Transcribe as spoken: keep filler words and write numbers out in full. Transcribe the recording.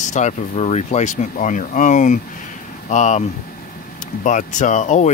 type of a replacement on your own. Um, but uh, always.